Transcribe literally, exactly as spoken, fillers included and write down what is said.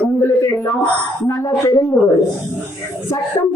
உங்களுக்கு எல்லாம் நல்லா தெரிந்து வரும். சட்டம்.